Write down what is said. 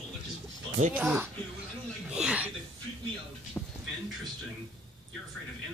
Lick it. I don't like bugs. They freak me out. Interesting. You're afraid of